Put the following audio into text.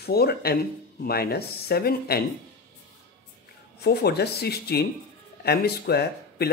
4m minus 7n, 4 4 just 16 m square plus.